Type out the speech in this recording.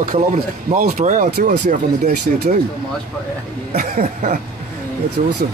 Kilometres. Miles per hour too, I see up on the dash there too. Still miles per hour, yeah. That's awesome.